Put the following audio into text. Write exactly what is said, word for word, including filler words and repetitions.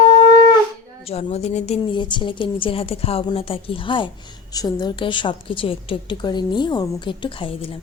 জন্মদিনের দিন নিজের ছেলেকে নিজের হাতে খাওয়াবো না তা কি হয়? সুন্দর করে সব কিছু একটু একটু করে নিয়ে ওর মুখে একটু খাইয়ে দিলাম।